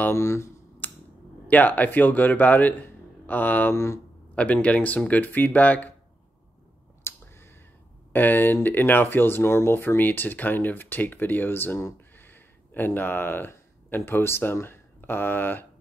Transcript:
Yeah, I feel good about it. I've been getting some good feedback, and it now feels normal for me to kind of take videos and post them.